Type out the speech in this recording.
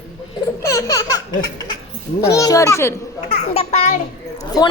சரி சரி. இந்த பாடு.